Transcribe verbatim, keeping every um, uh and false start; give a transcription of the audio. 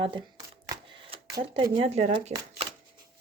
Карта дня для раків.